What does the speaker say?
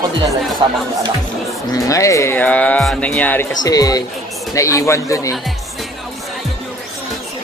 Dinala kasama mo yung anak mo. Ang nangyari kasi, naiwan dun eh.